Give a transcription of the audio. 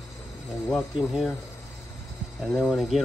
I walk in here, and then when I get